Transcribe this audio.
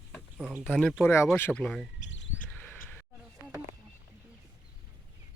ধানের পরে আবার শাপলা হয়।